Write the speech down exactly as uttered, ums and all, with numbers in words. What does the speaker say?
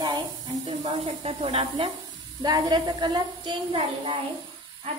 आहे आणि तुम्ही पाहू शकता थोडा आपल्या गाजराचा कलर चेंज झालेला आहे. आता.